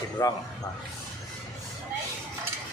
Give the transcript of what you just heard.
ชิมร่องมา